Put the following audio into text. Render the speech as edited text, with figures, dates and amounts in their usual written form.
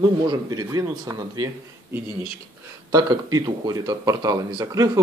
Мы можем передвинуться на 2 единички. Так как Пит уходит от портала, не закрыв.